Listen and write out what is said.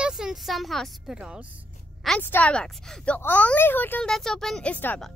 In some hospitals. And Starbucks. The only hotel that's open is Starbucks.